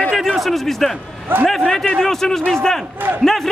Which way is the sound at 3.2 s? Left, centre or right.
Centre.